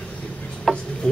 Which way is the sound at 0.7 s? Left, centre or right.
Centre.